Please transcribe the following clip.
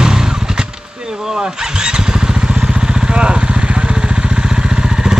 Ty vole.